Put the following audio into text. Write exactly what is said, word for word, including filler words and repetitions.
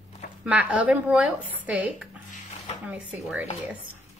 My oven broiled steak. Let me see where it is.